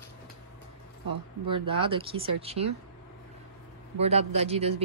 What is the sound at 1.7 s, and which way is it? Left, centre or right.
A woman's voice, centre.